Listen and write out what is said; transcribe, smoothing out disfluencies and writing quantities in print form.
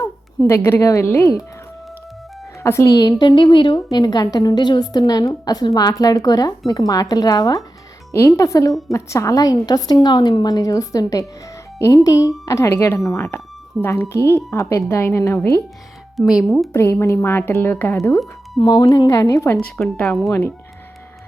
దగ్గరగా వెళ్ళి, అసలు ఏంటండి మీరు, నేను గంట నుండి చూస్తున్నాను, అసలు మాట్లాడుకోరా, మీకు మాటలు రావా ఏంటి అసలు, నాకు చాలా ఇంట్రెస్టింగ్గా ఉంది మిమ్మల్ని చూస్తుంటే, ఏంటి అని అడిగాడు అన్నమాట. దానికి ఆ పెద్ద ఆయన నవ్వి, మేము ప్రేమని మాటల్లో కాదు మౌనంగానే పంచుకుంటాము అని.